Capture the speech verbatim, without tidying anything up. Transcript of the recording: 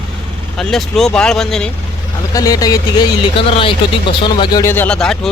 ಅಲ್ಲೇ ಸ್ಲೋ ಭಾಳ ಬಂದೇನಿ, ಅದಕ್ಕೆ ಲೇಟ್ ಆಗೈತಿ ಈಗ. ಇಲ್ಲಿಕಂದ್ರೆ ನಾ ಇಷ್ಟೊತ್ತಿಗೆ ಬಸವನ ಬಾಗೇವಾಡಿ ಎಲ್ಲ ದಾಟಿ.